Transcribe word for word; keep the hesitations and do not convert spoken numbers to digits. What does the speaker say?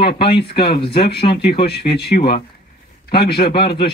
Pańska zewsząd ich oświeciła, także bardzo.